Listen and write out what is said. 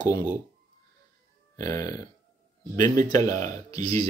Kongo. Beno me tala kizizi